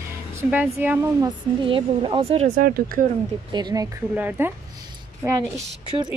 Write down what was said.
Şimdi ben ziyan olmasın diye böyle azar azar döküyorum diplerine kürlerden. Yani kür.